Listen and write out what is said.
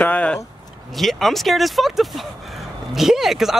Try it. Yeah, I'm scared as fuck to fall. Yeah, because I